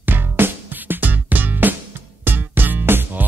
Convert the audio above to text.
(no speech)